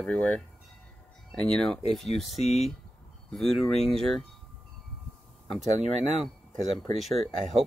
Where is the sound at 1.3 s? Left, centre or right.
Centre.